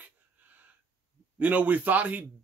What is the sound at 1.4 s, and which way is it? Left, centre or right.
Speech, right.